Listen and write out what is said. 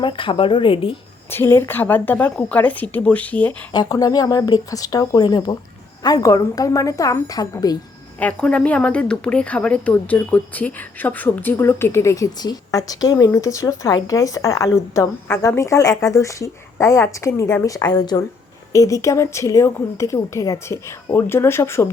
আমার খাবারও রেডি। ছেলের খাবার দাবার কুকারে সিটি বসিয়ে এখন আমি আমার ব্রেকফাস্টটাও করে নেব। আর গরমকাল মানে তো আম থাকবেই। এখন আমি আমাদের দুপুরের খাবারে তোড়জোড় করছি, সব সবজিগুলো কেটে রেখেছি। আজকের মেনুতে ছিল ফ্রাইড রাইস আর আলুর দম। আগামীকাল একাদশী, তাই আজকে নিরামিষ আয়োজন। এদিকে আমার ছেলেও ঘুম থেকে উঠে গেছে, ওর জন্য সব সবজি।